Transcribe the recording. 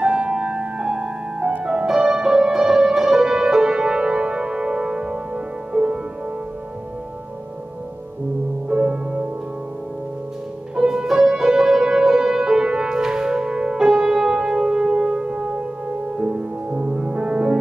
(no speech)